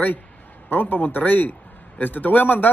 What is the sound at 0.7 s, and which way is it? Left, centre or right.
A man's voice, left.